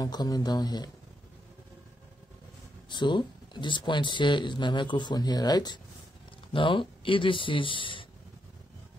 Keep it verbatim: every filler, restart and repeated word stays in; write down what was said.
Coming down here. So this point here is my microphone here, right? Now if this is